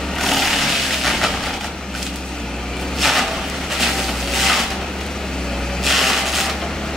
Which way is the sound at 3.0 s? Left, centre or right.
Centre.